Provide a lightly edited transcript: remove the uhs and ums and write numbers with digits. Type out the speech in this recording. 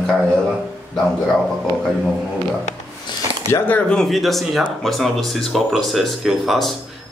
Arrancar ela, dar um grau para colocar de novo no lugar. Já gravei um vídeo assim já, mostrando a vocês qual o processo que eu faço.